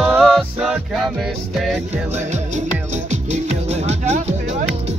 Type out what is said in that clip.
So kames te khelel.